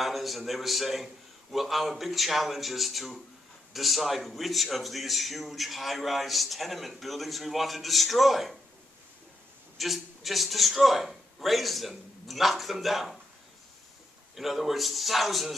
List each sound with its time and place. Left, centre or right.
0.0 s a man's voice: centre
9.8 s a man's voice: centre
14.3 s a man's voice: centre